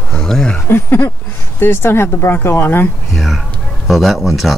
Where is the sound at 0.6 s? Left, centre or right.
Left.